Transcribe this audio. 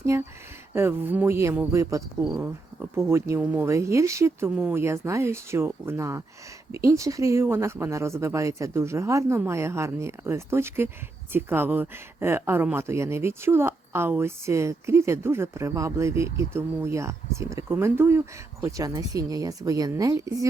В моєму випадку погодні умови гірші, тому я знаю, що вона в інших регіонах вона розвивається дуже гарно, має гарні листочки, цікаво, аромату я не відчула, а ось квіти дуже привабливі, і тому я всім рекомендую, хоча насіння я своє не